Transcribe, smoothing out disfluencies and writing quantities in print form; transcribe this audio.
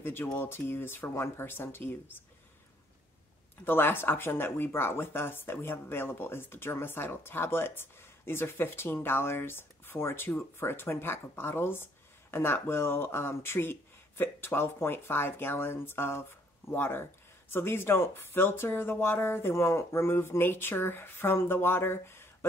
Individual to use, for one person to use. The last option that we brought with us that we have available is the germicidal tablets. These are $15 for a twin pack of bottles, and that will treat 12.5 gallons of water. So these don't filter the water, they won't remove nature from the water, but